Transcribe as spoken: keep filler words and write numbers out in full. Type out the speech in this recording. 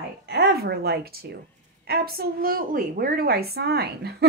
I ever like to? Absolutely. Where do I sign?